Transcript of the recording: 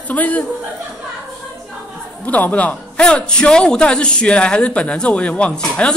什么意思？不懂不懂。还有求武到底是学来还是本能？这我有点忘记，好像是。